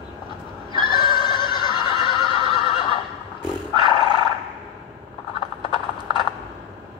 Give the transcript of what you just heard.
(no speech)